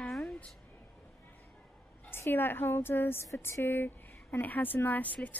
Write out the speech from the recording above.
Tea light holders for two, and it has a nice little